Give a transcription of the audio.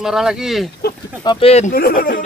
Merah lagi. Papin.